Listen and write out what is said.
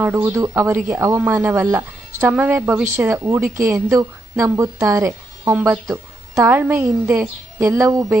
ಮಾಡುವುದು ಅವರಿಗೆ ಅವಮಾನವಲ್ಲ, ಶ್ರಮವೇ ಭವಿಷ್ಯದ ಹೂಡಿಕೆ ಎಂದು ನಂಬುತ್ತಾರೆ. 9. ತಾಳ್ಮೆ ಹಿಂದೆ ಎಲ್ಲವೂ.